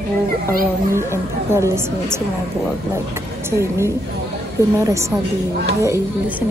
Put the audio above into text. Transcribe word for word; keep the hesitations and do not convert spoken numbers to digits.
Around me and people are listening to my vlog like, Tammy, you're not a Sunday, why are you listening?